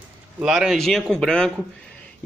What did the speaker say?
Laranjinha com branco.